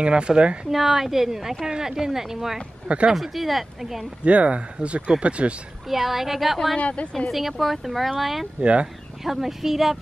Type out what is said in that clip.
Hanging off of there? No, I didn't. I kind of not doing that anymore. How come? I should do that again. Yeah, those are cool pictures. Yeah, I got one in Singapore with the Merlion. Yeah. I held my feet up.